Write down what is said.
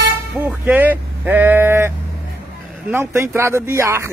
Porque não tem entrada de ar.